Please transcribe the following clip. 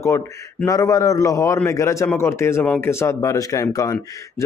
Coat, Narowal और लाहौर में गरज चमक और तेज़ हवाओं के साथ बारिश का इम्कान।